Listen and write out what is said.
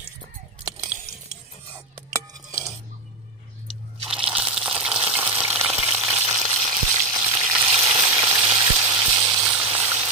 (no speech)